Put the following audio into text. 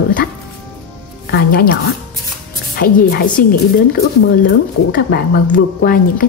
Thử thách nhỏ nhỏ. Hãy suy nghĩ đến cái ước mơ lớn của các bạn mà vượt qua những cái.